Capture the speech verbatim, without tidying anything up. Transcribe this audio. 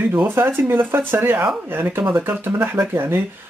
فهذه الملفات سريعة، يعني كما ذكرت تمنح لك يعني.